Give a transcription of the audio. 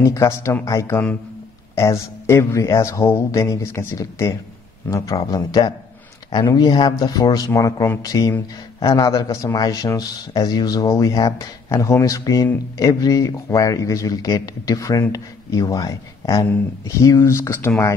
Any custom icon as whole, then you guys can select there, no problem with that. And we have the first monochrome theme and other customizations as usual we have, and home screen everywhere you guys will get different UI and huge customization.